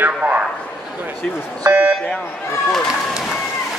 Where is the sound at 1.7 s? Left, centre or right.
Right.